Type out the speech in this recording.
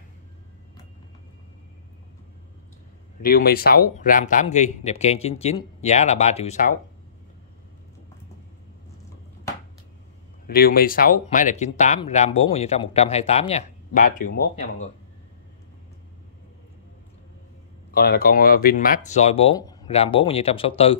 Realme 6 RAM 8GB, đẹp keng 99, giá là 3,6 triệu. Realme 6 máy đẹp 98, RAM 4 và 128 nha, 3,1 triệu nha mọi người. Con này là con Vinmax Joy 4, RAM 4 và 164.